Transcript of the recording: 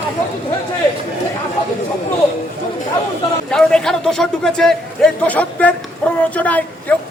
কারণ এখানে দোসর ঢুকেছে, এই দোসরদের প্ররোচনায় কেউ।